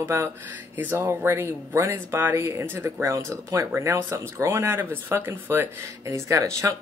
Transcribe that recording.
About. He's already run his body into the ground to the point where now something's growing out of his fucking foot and he's got a chunk.